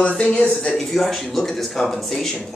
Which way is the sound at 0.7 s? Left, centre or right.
Centre.